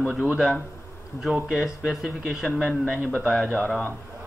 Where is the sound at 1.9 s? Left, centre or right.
Centre.